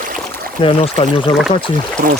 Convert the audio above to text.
Наверное, останню вже локацію.